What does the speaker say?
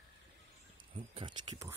No, kaczki.